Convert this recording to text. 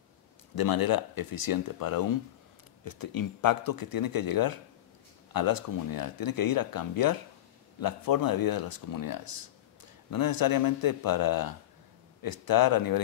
De manera eficiente para un impacto que tiene que llegar a las comunidades, tiene que ir a cambiar la forma de vida de las comunidades. No necesariamente para estar a nivel